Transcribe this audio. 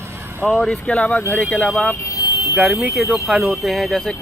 और इसके अलावा घड़े के अलावा गर्मी के जो फल होते हैं जैसे।